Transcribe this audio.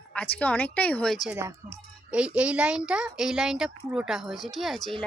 আজকে অনেকটাই হয়েছে দেখো, এই লাইনটা পুরোটা হয়েছে, ঠিক আছে। এই।